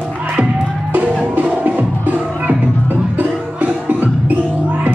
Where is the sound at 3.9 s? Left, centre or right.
Right.